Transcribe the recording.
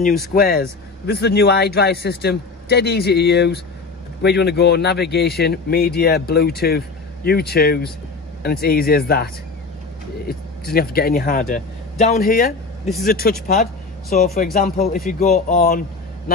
New squares. This is the new iDrive system, dead easy to use. Where do you want to go? Navigation, media, Bluetooth, you choose, and it's easy as that. It doesn't have to get any harder. Down here, this is a touchpad. So for example, if you go on